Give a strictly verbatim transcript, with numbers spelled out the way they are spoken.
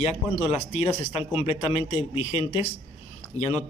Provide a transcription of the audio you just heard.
Ya cuando las tiras están completamente vigentes, ya no,